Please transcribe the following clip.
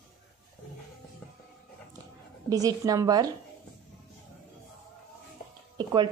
Digit number equal.